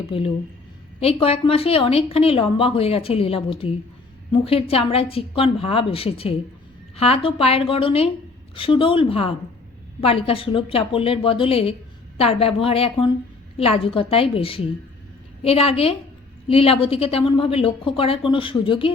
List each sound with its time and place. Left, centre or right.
0.9 s a woman's voice: left